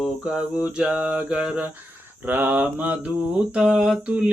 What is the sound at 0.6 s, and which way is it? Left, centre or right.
Mantra, centre.